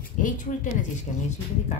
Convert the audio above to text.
এই ছুরিটা এনেছিস কেন? এই ছুরিটা দিয়ে।